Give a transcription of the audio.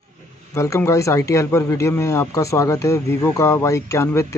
Welcome guys, IT helper video में आपका स्वागत है। वीवो का Y91।